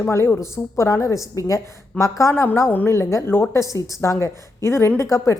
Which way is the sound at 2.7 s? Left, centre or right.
Left.